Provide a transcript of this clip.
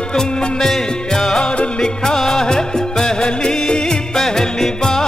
तुमने प्यार लिखा है पहली पहली बार।